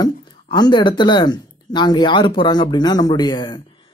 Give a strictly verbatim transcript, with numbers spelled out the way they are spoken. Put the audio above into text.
அந்த இடத்துல நாங்கள் யார் போகிறாங்க அப்படின்னா நம்மளுடைய.